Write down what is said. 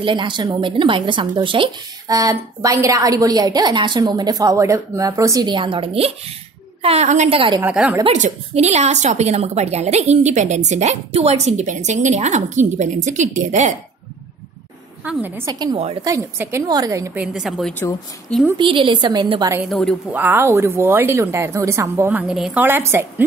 National മൂവ്മെന്റിന് ഭയങ്കര സന്തോഷമായി, ഭയങ്കര അടിപൊളിയായിട്ട് national movement forward proceed ചെയ്യാൻ തുടങ്ങി. അങ്ങനത്തെ കാര്യങ്ങളൊക്കെ നമ്മൾ പഠിച്ചു. ഇനി ലാസ്റ്റ് ടോപ്പിക് നമുക്ക് പഠിക്കാനുള്ളത് ഇൻഡിപെൻഡൻസിന്റെ, ടുവേർഡ്സ് ഇൻഡിപെൻഡൻസ്, എങ്ങനെയാണ് നമുക്ക് ഇൻഡിപെൻഡൻസ് കിട്ടിയത്. അങ്ങനെ സെക്കൻഡ് വാർ കഴിഞ്ഞു. സെക്കൻഡ് വാർ കഴിഞ്ഞപ്പോൾ എന്ത് സംഭവിച്ചു? ഇമ്പീരിയലിസം എന്ന് പറയുന്ന ഒരു വേൾഡിലുണ്ടായിരുന്ന ഒരു സംഭവം അങ്ങനെ കൊളാപ്സായി.